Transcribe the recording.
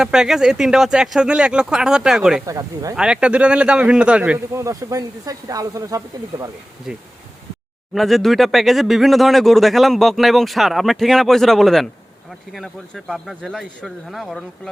Package এই তিনটা বাচ্চা একসাথে নিলে 1,08,000 টাকা করে। টাকা, জি ভাই। আর একটা দুটো নিলে দামে ভিন্নতা আসবে। যদি কোনো দর্শক ভাই নিতে চায় সেটা আলোচনা সাপেক্ষে নিতে পারবে। জি, আপনার যে দুইটা প্যাকেজে বিভিন্ন ধরনের গরু দেখালাম, বকনা এবং সার, আপনার ঠিকানা পরিচয়টা বলে দেন। আমার ঠিকানা পরিচয় পাবনা জেলা, ঈশ্বরদী থানা, অরণখোলা।